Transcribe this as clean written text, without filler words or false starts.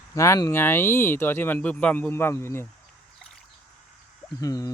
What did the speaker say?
นั่นไง ตัวที่มันบึ้มบั้มบึ้มบั้มอยู่เนี่ย อื้อหื